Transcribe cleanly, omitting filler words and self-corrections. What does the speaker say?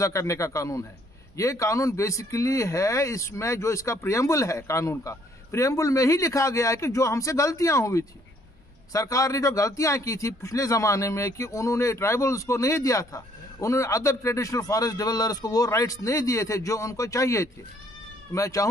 करने का कानून है। ये कानून बेसिकली है, इसमें जो इसका प्रियम्बल है कानून का, प्रियम्बल में ही लिखा गया है कि जो हमसे गलतियां हुई थी, सरकार ने जो गलतियां की थी पिछले जमाने में कि उन्होंने ट्राइबल्स को नहीं दिया था, उन्होंने other traditional forest dwellers को वो राइट्स नहीं दिए थे जो उनको चाहिए थे। तो मैं चाहूँ।